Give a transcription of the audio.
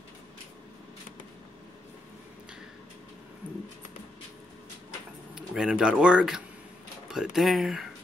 Random.org, put it there.